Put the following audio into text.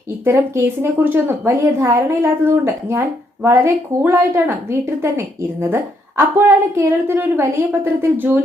ഇത്തരം കേസിനെ കുറിച്ചൊന്നും വലിയ ധാരണയില്ലാത്തതുകൊണ്ട് ഞാൻ വളരെ കൂളായിട്ടാണ് വീട്ടിൽ തന്നെ ഇരുന്നത്. അപ്പോഴാണ് കേരളത്തിലെ ഒരു വലിയ പത്രത്തിൽ ജോലി